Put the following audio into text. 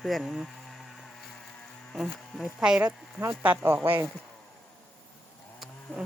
พื่อน ไม้ไผ่แล้วเฮาตัดออกไว้